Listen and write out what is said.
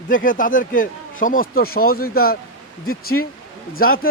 দেখে তাদেরকে সমস্ত সহযোগিতা দিচ্ছি, যাতে।